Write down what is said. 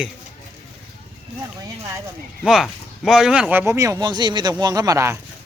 เฮือนข่อยยังหลายบ่แม่ บ่ บ่ อยู่เฮือนข่อยบ่มีบักม่วงซี มีแต่ม่วงธรรมดา